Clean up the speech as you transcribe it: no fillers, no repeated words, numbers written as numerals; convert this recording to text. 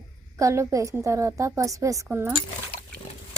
కల్లుప్పు వేసిన తర్వాత పసుపు వేసుకుందాం.